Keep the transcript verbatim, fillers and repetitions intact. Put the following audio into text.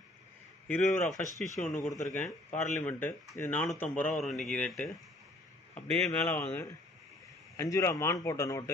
இருபது ரூபா first issue ஒன்று கொடுத்துருக்கேன், பார்லிமெண்ட்டு. இது நானூற்றம்பது ரூபா வரும் இன்றைக்கி ரேட்டு. அப்படியே மேலே வாங்க. அஞ்சு ரூபா மான் போட்ட நோட்டு.